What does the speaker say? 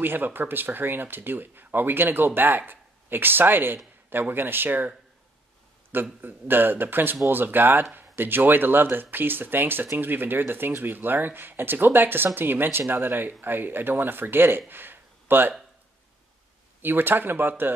We have a purpose for hurrying up to do it? Are we going to go back excited that we're going to share the principles of God, the joy, the love, the peace, the thanks, the things we've endured, the things we've learned? And to go back to something you mentioned, now that I don't want to forget it, but you were talking about